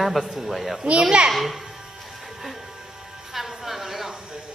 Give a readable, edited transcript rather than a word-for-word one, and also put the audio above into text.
น้าบ่สวยอ่ะ ยิ้มแหละ ข้ามข้างหลังเลยเหรอ